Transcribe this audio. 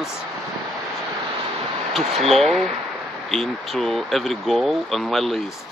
To flow into every goal on my list.